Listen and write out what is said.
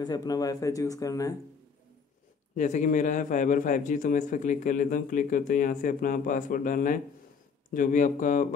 से अपना wifi choose करना है। जैसे कि मेरा है फाइबर 5G, तो मैं इस पर क्लिक कर लेता हूँ। क्लिक करते हैं यहाँ से अपना पासवर्ड डालना है, जो भी आपका।